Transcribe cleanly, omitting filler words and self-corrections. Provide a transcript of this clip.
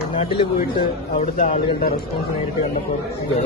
നാട്ടിൽ പോയിട്ട് അവിടുത്തെ ആളുകളുടെ റെസ്പോൺസ് നേരിട്ട് കണ്ടപ്പോൾ?